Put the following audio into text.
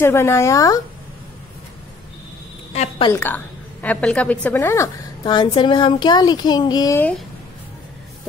बनाया एप्पल का, एप्पल का पिक्चर बनाया ना, तो आंसर में हम क्या लिखेंगे? तो